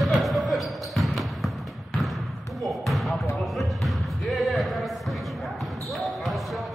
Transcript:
Still good. Two ball. Yeah, I gotta switch, man. I was.